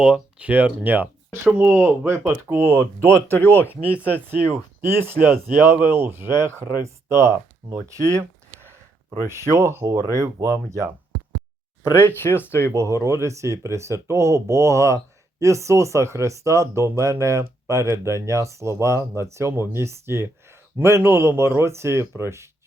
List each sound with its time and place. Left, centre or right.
0.0 s speech: centre; by 3.2 s right
3.2 s speech: left
3.8 s speech: centre; by 8.2 s right
9.2 s speech: right
11.8 s speech: left
12.7 s speech: right